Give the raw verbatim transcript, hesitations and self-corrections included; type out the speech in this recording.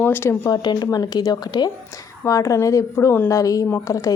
Most important మనకి ఇది ఒకటే. వాటర్ అనేది ఎప్పుడూ ఉండాలి ఈ మొక్కలకి.